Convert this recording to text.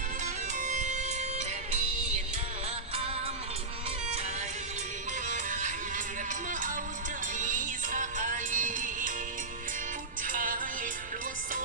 แต่มีน้ำใจ ให้เกียรติมาเอาใจใส่ ผู้ชายโลโซ